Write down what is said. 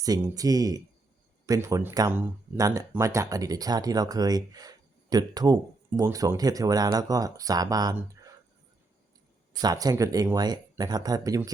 สิ่งที่ เป็นผลกรรมนั้นมาจากอดีตชาติที่เราเคย จุดธูปบวงสรวงเทพเทวดาแล้วก็สาบาน สาปแช่งตนเองไว้นะครับ ถ้าไปยุ่ง